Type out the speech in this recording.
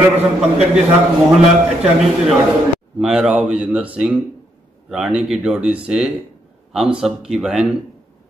पंकज के साथ Mohanlal, HR news, Rewari. मैं राव विजेंद्र सिंह रानी की ड्योढ़ी से हम सबकी बहन।